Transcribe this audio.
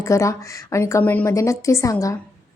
करा आणि कमेंटमध्ये नक्की सांगा.